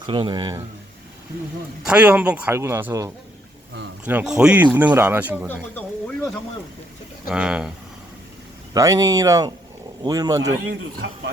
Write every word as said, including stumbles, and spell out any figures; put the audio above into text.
그러네. 타이어 한번 갈고 나서 그냥 거의 운행을 안 하신 거네. 일단 오일만 점검해 볼게. 예. 라이닝이랑 오일만 좀. 라이닝도 사,